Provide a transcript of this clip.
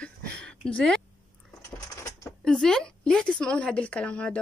زين، ليه تسمعون هذا الكلام هذا؟